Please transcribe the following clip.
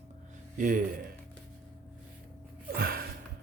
예.